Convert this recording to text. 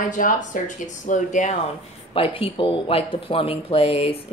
My job search gets slowed down by people like the plumbing place.